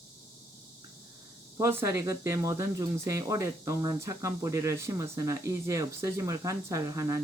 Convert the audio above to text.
보살이 그때 모든 중생이 오랫동안 착한 뿌리를 심었으나 이제 없어짐을 관찰하나니.